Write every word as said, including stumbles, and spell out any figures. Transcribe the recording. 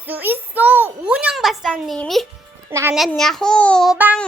수 있어. 온영 박사님이 나는야 호박.